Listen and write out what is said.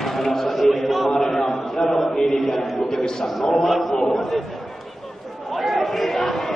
Haminassa IFK Mariehamn Jaro niin ikään lukemissa 0-0.